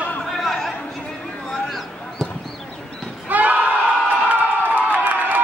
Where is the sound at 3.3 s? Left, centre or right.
Right.